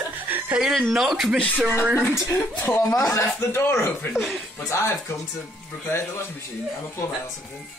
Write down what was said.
Hey, you didn't knock, Mr. Rude Plumber. Left the door open. But I have come to repair the washing machine. I'm a plumber or something.